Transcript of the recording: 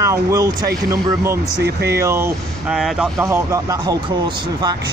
Will take a number of months, the appeal, that whole course of action.